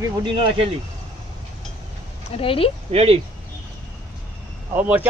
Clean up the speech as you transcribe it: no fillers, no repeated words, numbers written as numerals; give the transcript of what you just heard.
ફુદીનો નાખેલી. Ready. Ready. હવે મરચાં.